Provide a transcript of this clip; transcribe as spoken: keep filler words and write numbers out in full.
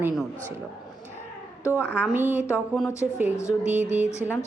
নড়ছিল। তো আমি তখন হচ্ছে ফেক্সো দিয়ে দিয়েছিলাম।